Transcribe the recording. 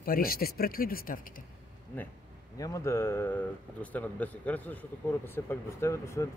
Пари. Не. Ще спрат ли доставките? Не. Няма да останат без лекарства, защото хората все пак доставят. Освен